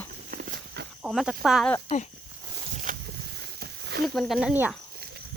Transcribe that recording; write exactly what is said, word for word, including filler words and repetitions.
ออกมาจากป่าแล้ว ลึกเหมือนกันนะเนี่ย